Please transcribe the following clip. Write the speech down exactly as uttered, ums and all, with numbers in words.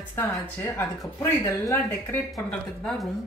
தான் ஆச்சு. அதுக்கப்புறம் இதெல்லாம் டெக்கரேட் பண்ணுறதுக்கு தான் ரொம்ப.